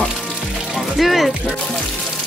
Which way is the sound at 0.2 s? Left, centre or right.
Centre.